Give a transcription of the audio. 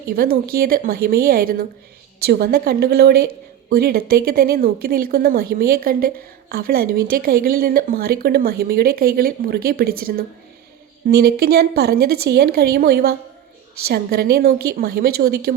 ഇവ നോക്കിയത് മഹിമയെയായിരുന്നു. ചുവന്ന കണ്ണുകളോടെ ഒരിടത്തേക്ക് തന്നെ നോക്കി നിൽക്കുന്ന മഹിമയെ കണ്ട് അവൾ അനുവിന്റെ കൈകളിൽ നിന്ന് മാറിക്കൊണ്ട് മഹിമയുടെ കൈകളിൽ മുറുകെ പിടിച്ചിരുന്നു. നിനക്ക് ഞാൻ പറഞ്ഞത് ചെയ്യാൻ കഴിയുമോ ഇവ? ശങ്കരനെ നോക്കി മഹിമ ചോദിക്കും.